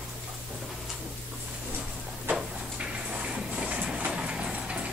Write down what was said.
(no speech)